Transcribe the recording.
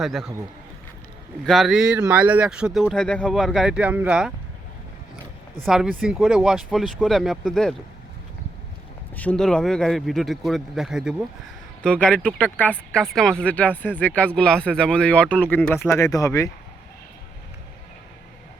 দেখাবো। গাড়ির মাইলেজ 100-তে উঠাই দেখাবো। আর গাড়িটি আমরা সার্ভিসিং করে ওয়াশ পলিশ করে আমি আপনাদের সুন্দরভাবে গাড়ির ভিডিওটি করে দেখাই দেবো। তো গাড়ির টুকটাক কাজ কাম আছে যেটা আছে, যে কাজগুলো আছে, যেমন এই auto looking glass লাগাইতে হবে।